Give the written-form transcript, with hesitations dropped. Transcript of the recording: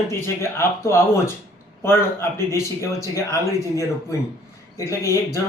વિનંતી છે કે આપ તો આવો જ, પણ આપણી દેશી કહેવત છે કે આંગળી ચિંધ્યાનું પુણ્ય, એટલે કે એક જણ.